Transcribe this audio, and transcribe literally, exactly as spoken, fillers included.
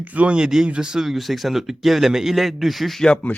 üç yüz on yediye yüzde sıfır virgül seksen dörtlük gerileme ile düşüş yapmış.